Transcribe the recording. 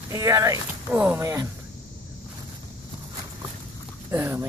Ra đây. Oh man. Oh man.